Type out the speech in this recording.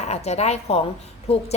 อาจจะได้ของถูกใจ